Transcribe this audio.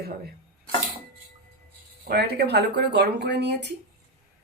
হবে। কড়াইটাকে ভালো করে গরম করে নিয়েছি।